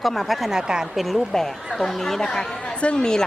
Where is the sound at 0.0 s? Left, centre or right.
Centre.